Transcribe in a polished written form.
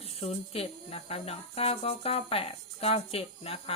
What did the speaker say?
07นะคะพี่น้อง9998 97นะคะ